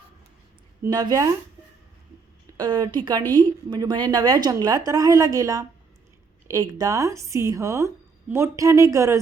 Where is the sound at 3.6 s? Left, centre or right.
Centre.